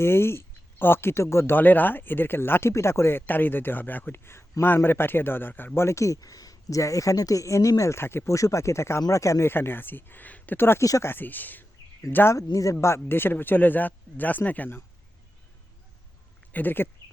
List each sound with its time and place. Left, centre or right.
0.0 s speech: left
12.4 s speech: left
12.8 s speech: left
16.5 s speech: left